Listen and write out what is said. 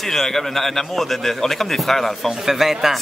J'ai comme un amour on est comme des frères dans le fond. Ça fait 20 ans.